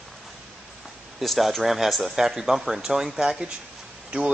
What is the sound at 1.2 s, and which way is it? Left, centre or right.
Speech, centre.